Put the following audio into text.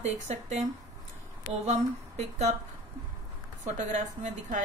देख सकते हैं ovum pickup photograph में दिखाया।